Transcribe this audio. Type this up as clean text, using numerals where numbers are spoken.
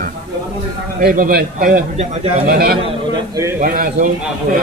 哎，拜拜，大哥，拜拜啊，晚安，叔。